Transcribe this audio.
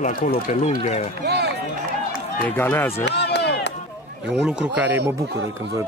Acolo pe lungă egalează. E un lucru care mă bucură când văd.